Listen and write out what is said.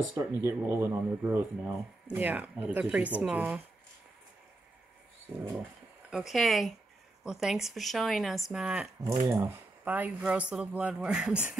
Starting to get rolling on their growth now. Yeah, they're pretty small. So. Okay. Well, thanks for showing us, Matt. Oh, yeah. Bye, you gross little bloodworms.